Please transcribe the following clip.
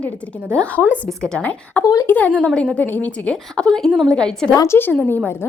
എടുത്തിരിക്കുന്നത് ഹോളിസ് ബിസ്ക്കറ്റ് ആണ്. അപ്പോൾ ഇതായിരുന്നു നമ്മുടെ ഇന്നത്തെ നെയിം ഈറ്റിംഗ്. അപ്പോൾ ഇന്ന് നമ്മൾ കഴിച്ചത് രാജേഷ് എന്ന നെയിമായിരുന്നു.